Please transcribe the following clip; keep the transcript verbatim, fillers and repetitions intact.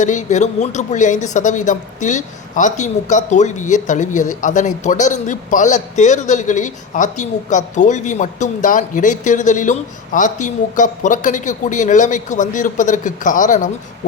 வெறும் மூன்று புள்ளி ஐந்து சதவீதத்தில் அதிமுக தோல்வியே தழுவியது. அதனைத் தொடர்ந்து பல தேர்தல்களில் அதிமுக தோல்வி மட்டும்தான். இடைத்தேர்தலிலும் அதிமுக புறக்கணிக்கக்கூடிய நிலைமைக்கு வந்திருப்பதற்கு காரணம்.